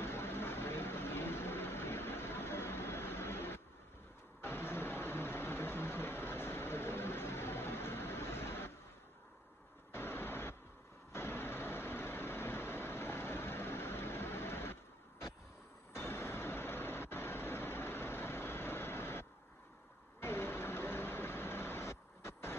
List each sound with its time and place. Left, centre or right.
0.0 s vehicle: left
9.9 s a sound: left
11.1 s vehicle: left